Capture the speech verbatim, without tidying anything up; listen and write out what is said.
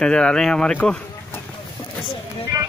नजर आ रहे हैं हमारे को।